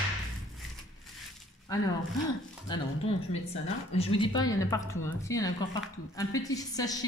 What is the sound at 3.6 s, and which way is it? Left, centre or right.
A woman's voice, centre.